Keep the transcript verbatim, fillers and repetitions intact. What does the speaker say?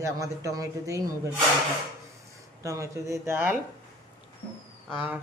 আমাদের টমেটো দিয়েই মুগের ডাল হয়, টমেটো দিয়ে ডাল আর।